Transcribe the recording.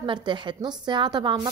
ما ارتاحت نص ساعة، طبعا ما.